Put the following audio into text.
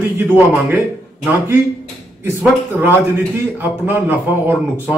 की दुआ मांगे, ना कि इस वक्त राजनीति अपना नफा और नुकसान।